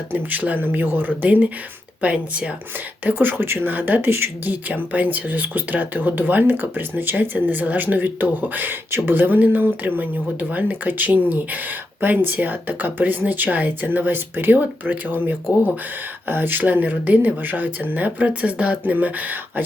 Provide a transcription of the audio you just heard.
Членам його родини пенсія. Також хочу нагадати, що дітям пенсія у зв'язку з втратою годувальника призначається незалежно від того, чи були вони на утриманні годувальника чи ні. Пенсія така призначається на весь період, протягом якого члени родини вважаються непрацездатними, а